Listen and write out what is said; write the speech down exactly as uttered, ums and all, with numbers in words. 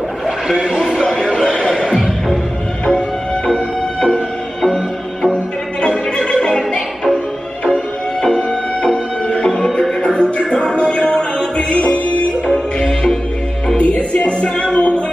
Me gusta mi reggae. Cuando yo la vi, dije si esa mujer.